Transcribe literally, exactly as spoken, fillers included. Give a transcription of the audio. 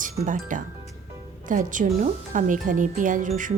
বাটা। তার জন্য আমি এখানে পেঁয়াজ রসুন।